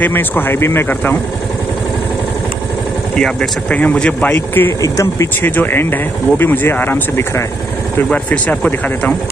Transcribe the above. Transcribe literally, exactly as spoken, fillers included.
मैं इसको high beam में करता हूँ, ये आप देख सकते हैं मुझे बाइक के एकदम पीछे जो एंड है वो भी मुझे आराम से दिख रहा है। तो एक बार फिर से आपको दिखा देता हूँ।